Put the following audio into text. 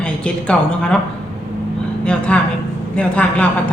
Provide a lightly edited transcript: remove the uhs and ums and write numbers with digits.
ให้79เนาะค่ะเนาะ แนวทางลาวพัฒ